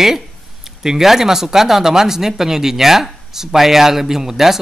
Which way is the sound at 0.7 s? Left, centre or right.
Centre.